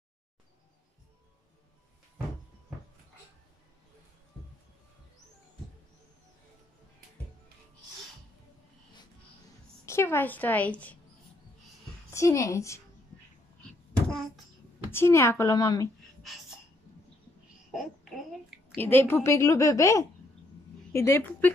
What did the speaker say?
Ce faci tu aici? Cine e aici? Cine e acolo, mami? Îi dai pupic lui bebe? Îi dai pupic?